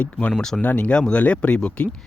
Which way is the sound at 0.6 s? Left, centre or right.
Centre.